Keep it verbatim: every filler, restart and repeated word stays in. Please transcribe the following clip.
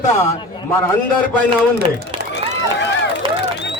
మన అందరి పైన ఉంది.